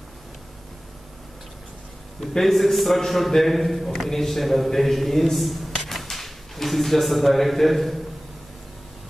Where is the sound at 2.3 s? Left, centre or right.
Centre.